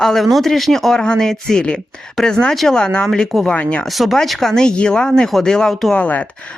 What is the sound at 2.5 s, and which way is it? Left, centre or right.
Speech, centre.